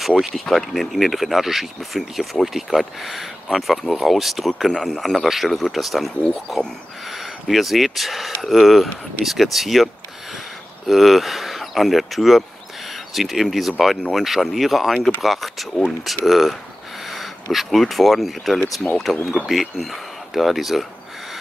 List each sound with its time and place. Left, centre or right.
0.5 s speech: centre
4.7 s a man's voice: centre
5.2 s speech: centre
10.9 s speech: centre
15.0 s speech: left
15.2 s speech: centre